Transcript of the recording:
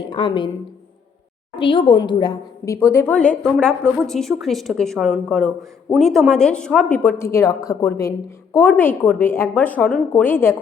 Amen. প্রিয় বন্ধুরা, বিপদে পড়লে তোমরা প্রভু যীশু খ্রিস্টকে স্মরণ করো। উনি তোমাদের সব বিপদ থেকে রক্ষা করবেন, করবেই করবে। একবার স্মরণ করেই দেখো।